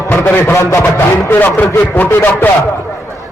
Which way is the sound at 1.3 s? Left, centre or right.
Left.